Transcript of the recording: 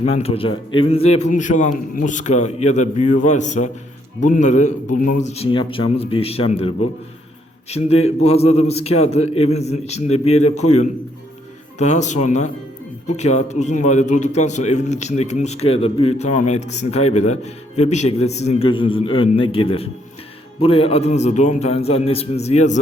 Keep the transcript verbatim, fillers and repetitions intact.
Ercüment Hoca, evinize yapılmış olan muska ya da büyü varsa bunları bulmamız için yapacağımız bir işlemdir bu. Şimdi bu hazırladığımız kağıdı evinizin içinde bir yere koyun. Daha sonra bu kağıt uzun vade durduktan sonra evin içindeki muska ya da büyü tamamen etkisini kaybeder ve bir şekilde sizin gözünüzün önüne gelir. Buraya adınızı, doğum tarihinizi, anne isminizi yazın.